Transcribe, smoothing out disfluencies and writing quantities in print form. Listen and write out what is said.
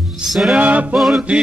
Será por ti.